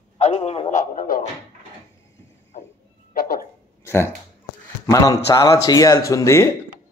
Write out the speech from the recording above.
అది మీ మీద నాకున్న గౌరవం. చెప్పండి సార్. మనం చాలా చేయాల్సి ఉంది.